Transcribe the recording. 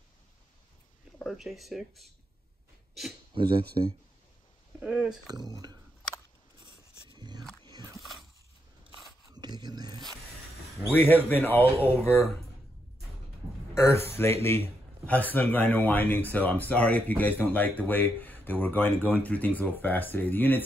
RJ6. What does that say? Gold. Yeah. I'm digging that. We have been all over Earth lately, hustling, grinding, winding. So I'm sorry if you guys don't like the way that we're going through things a little fast today. The units.